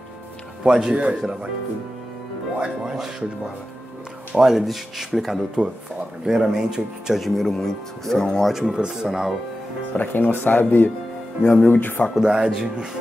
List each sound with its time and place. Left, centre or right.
0.7 s speech: centre
2.6 s speech: centre
4.4 s speech: centre
7.2 s speech: centre
8.6 s speech: centre
9.9 s speech: left
12.2 s speech: centre